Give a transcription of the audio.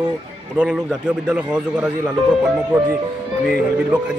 উদয় লালুক জাতীয় বিদ্যালয়ৰ সহযোগত আজি লালুকৰ পদ্মপুৰত যি আমি শিল্পী দিৱস।